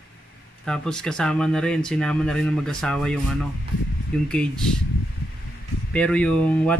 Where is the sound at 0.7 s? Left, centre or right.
Centre.